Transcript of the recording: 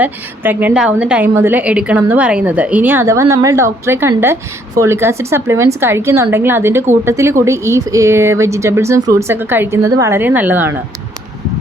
Pregnant ആവുന്ന time മുതൽ എടുക്കണം എന്ന് പറയുന്നത്. ഇനി അഥവാ നമ്മൾ ഡോക്ടറെ കണ്ട് folic acid supplements കഴിക്കുന്നുണ്ടെങ്കിൽ അതിൻ്റെ കൂട്ടത്തിൽ കൂടി ഈ വെജിറ്റബിൾസും ഫ്രൂട്ട്സൊക്കെ കഴിക്കുന്നത് വളരെ നല്ലതാണ്.